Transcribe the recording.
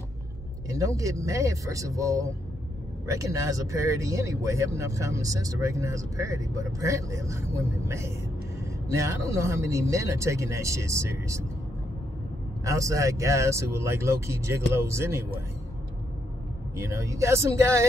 And don't get mad, first of all. Recognize a parody anyway. Have enough common sense to recognize a parody, but apparently a lot of women mad. Now, I don't know how many men are taking that shit seriously. Outside guys who were like low-key gigolos anyway. You know, you got some guy